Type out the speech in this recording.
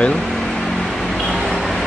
Oil.